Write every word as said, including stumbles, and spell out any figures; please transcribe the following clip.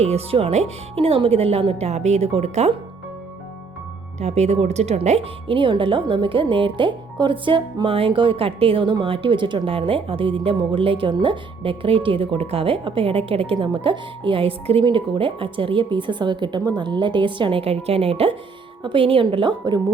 ടേസ്റ്റുമാണ്. ഇനി നമുക്കിതെല്ലാം ഒന്ന് ടാപ്പ് ചെയ്ത് കൊടുക്കാം. ടാപ്പ് ചെയ്ത് കൊടുത്തിട്ടുണ്ട്. ഇനിയുണ്ടല്ലോ, നമുക്ക് നേരത്തെ കുറച്ച് മാങ്കോ കട്ട് ചെയ്തൊന്ന് മാറ്റി വെച്ചിട്ടുണ്ടായിരുന്നേ, അത് ഇതിന്റെ മുകളിലേക്കൊന്ന് ഡെക്കറേറ്റ് ചെയ്ത് കൊടുക്കാവേ. അപ്പോൾ ഇടയ്ക്കിടയ്ക്ക് നമുക്ക് ഈ ഐസ്ക്രീമിന്റെ കൂടെ ആ ചെറിയ പീസസൊക്കെ കിട്ടുമ്പോൾ നല്ല ടേസ്റ്റാണ് കഴിക്കാനായിട്ട്. അപ്പോൾ ഇനിയുണ്ടല്ലോ ഒരു.